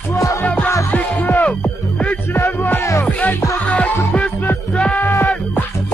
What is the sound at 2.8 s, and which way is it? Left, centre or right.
Music, left.